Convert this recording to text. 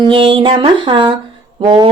నమః.